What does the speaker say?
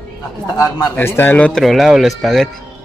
Aquí está, margarina. Está el otro lado el espagueti.